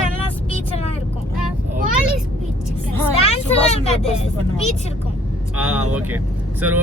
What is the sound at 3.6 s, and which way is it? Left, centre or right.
Speech, left.